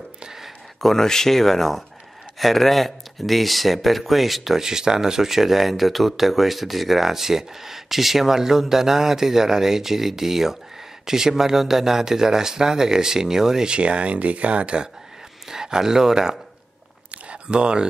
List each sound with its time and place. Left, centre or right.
0.2 s a sound: centre
0.7 s speech: centre
4.6 s speech: centre
13.7 s speech: right
15.4 s speech: centre
17.1 s a sound: right